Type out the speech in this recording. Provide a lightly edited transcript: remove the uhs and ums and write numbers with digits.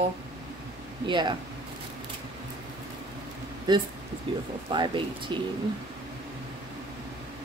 Yeah. This is beautiful. 518.